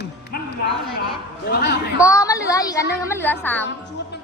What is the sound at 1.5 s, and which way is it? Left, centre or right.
Speech, left.